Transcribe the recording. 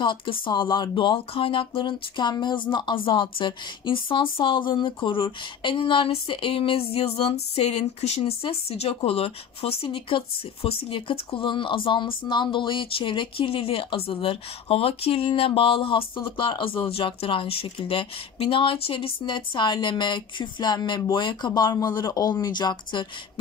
Katkı sağlar, doğal kaynakların tükenme hızını azaltır, insan sağlığını korur. En önemlisi evimiz yazın serin, kışın ise sıcak olur. Fosil yakıt kullanımının azalmasından dolayı çevre kirliliği azalır. Hava kirliliğine bağlı hastalıklar azalacaktır aynı şekilde. Bina içerisinde terleme, küflenme, boya kabarmaları olmayacaktır.